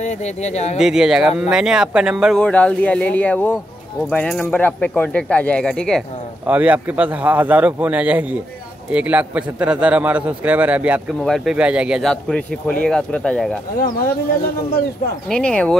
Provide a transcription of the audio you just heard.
दे दिया जाएगा। दे दिया जाएगा। मैंने आपका नंबर वो डाल दिया, ले लिया है वो बैनर नंबर आप पे कांटेक्ट आ जाएगा, ठीक है। हाँ। अभी आपके पास हज़ारों फ़ोन आ जाएगी। 1,75,000 हमारा सब्सक्राइबर है, अभी आपके मोबाइल पे भी आ जाएगी। आज़ाद कुरैशी खोलिएगा तुरंत आ जाएगा। अरे हमारा भी ले लो नंबर इसका। नहीं नहीं वो।